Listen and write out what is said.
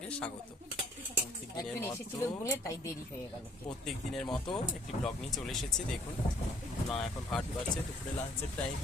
স্বাগত। প্রত্যেক দিনের মতো বলে তাই দেরি হয়ে গেল। প্রত্যেক দিনের মতো একটি ব্লগ নিয়ে চলে এসেছি। দেখুন, মা এখন ভাত বাড়ছে, দুপুরে লাঞ্চের টাইম।